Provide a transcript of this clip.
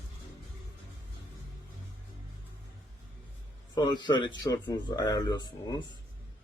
Sonra şöyle tişörtünüzü ayarlıyorsunuz.